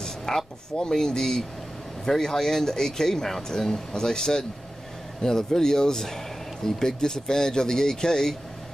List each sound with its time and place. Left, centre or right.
0.0 s speech: centre